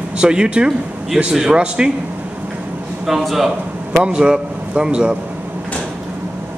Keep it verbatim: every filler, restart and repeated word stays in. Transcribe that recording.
So YouTube, YouTube. This is Rusty. Thumbs up. Thumbs up. Thumbs up.